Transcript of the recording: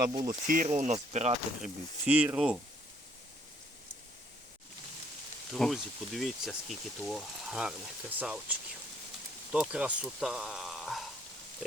Було фіру назбирати грибів. Фіру. Друзі, подивіться, скільки того гарних красавчиків. То красота.